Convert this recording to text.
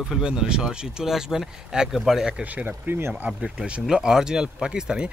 ফেলবেন, নাহলে সরাসরি চলে আসবেন। একবারে একের সেরা প্রিমিয়াম আপডেট কালেকশনগুলো অরিজিনাল পাকিস্তানি।